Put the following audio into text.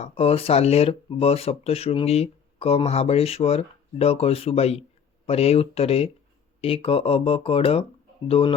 अ साल्हेर, ब सप्तशृंगी, क महाबळेश्वर, ड कळसुबाई. पर्यायी उत्तरे: 1 अ ब क ड, 2.